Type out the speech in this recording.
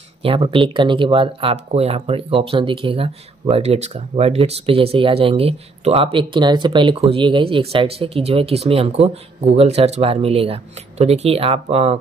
यहाँ पर क्लिक करने के बाद आपको यहाँ पर एक ऑप्शन दिखेगा वाइट गेट्स का। वाइट गेट्स पे जैसे ही आ जाएंगे तो आप एक किनारे से पहले खोजिएगा एक साइड से कि जो है किसमें हमको Google search bar मिलेगा। तो देखिए आप।